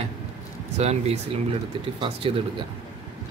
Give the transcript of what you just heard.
7 പീസിൽ നമ്മളെടുത്തിട്ട് ഫസ്റ്റ് ഇതെടുക്കുക.